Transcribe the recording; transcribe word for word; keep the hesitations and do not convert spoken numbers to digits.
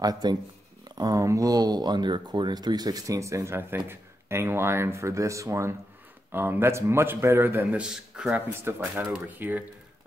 I think, um, a little under a quarter, three sixteenths inch, I think, angle iron for this one. Um, that's much better than this crappy stuff I had over here.